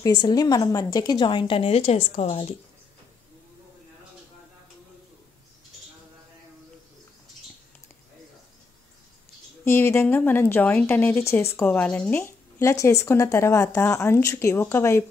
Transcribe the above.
పీసుల్ని మనం మధ్యకి జాయింట్ అనేది చేసుకోవాలి. ఈ విధంగా మనం జాయింట్ అనేది చేసుకోవాలండి. ఇలా చేసుకున్న తర్వాత అంచుకి ఒకవైపు